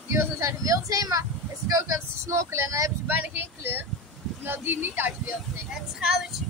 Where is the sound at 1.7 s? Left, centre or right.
Right.